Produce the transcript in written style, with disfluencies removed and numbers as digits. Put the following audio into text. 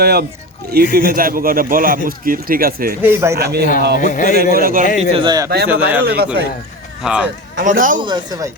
ইউটিউবে যাইবো ওটা বলা মুশকিল, ঠিক আছে? আমি হুট করে মনে করেন পিছে যায় আমি ই করি। হ্যাঁ। আমাদের ভুল হয়েছে ভাই।